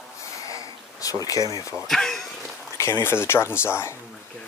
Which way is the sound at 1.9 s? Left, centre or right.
Centre.